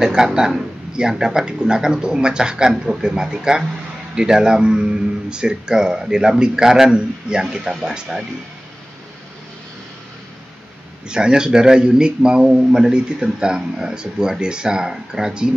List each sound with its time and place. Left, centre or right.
0.0 s a man's voice: centre
11.1 s a man's voice: centre